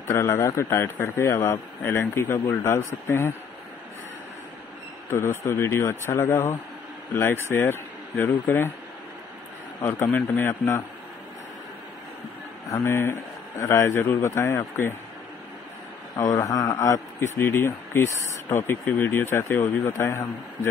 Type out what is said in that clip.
तरह लगा के टाइट करके अब आप एलेंकी का बोल्ट डाल सकते हैं। तो दोस्तों वीडियो अच्छा लगा हो लाइक शेयर ज़रूर करें और कमेंट में अपना हमें राय ज़रूर बताएं आपके। और हाँ, आप किस टॉपिक पे वीडियो चाहते हो वो भी बताएं, हम।